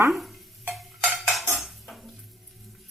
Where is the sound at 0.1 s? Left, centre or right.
Centre.